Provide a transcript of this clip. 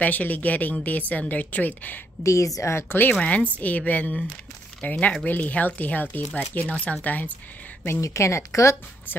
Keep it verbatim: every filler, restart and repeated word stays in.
Especially getting this under treat, these uh, clearance, even they're not really healthy, healthy, but you know, sometimes when you cannot cook, so.